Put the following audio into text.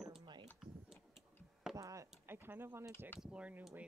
Mics that I kind of wanted to explore new ways.